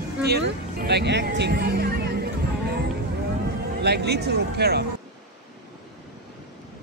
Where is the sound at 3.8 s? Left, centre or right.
Right.